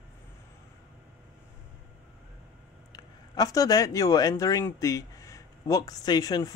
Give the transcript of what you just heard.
After that, you will entering the workstation